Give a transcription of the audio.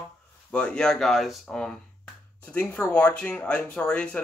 But yeah, guys, so thank you for watching. I'm sorry I said